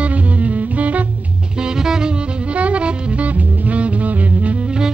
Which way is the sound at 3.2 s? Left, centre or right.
Right.